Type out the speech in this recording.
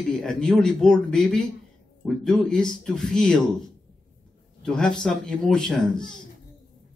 A newly born baby would do is to feel, to have some emotions.